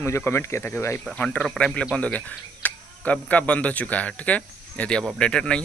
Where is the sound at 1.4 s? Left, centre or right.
Centre.